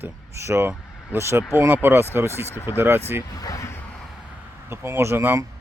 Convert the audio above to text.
Що лише повна поразка Російської Федерації допоможе нам.